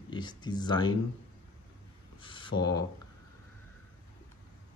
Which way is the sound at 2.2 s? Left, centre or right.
Centre.